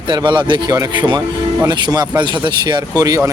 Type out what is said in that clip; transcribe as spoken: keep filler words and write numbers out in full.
রাতের বেলা দেখি অনেক সময়, অনেক সময় আপনাদের সাথে শেয়ার করি অনেক।